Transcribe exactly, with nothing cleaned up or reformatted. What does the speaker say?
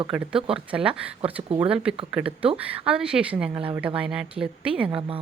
ഒക്കെ എടുത്തു. കുറച്ചല്ല, കുറച്ച് കൂടുതൽ പിക്കൊക്കെ എടുത്തു. അതിനുശേഷം ഞങ്ങൾ അവിടെ വയനാട്ടിലെത്തി. ഞങ്ങൾ.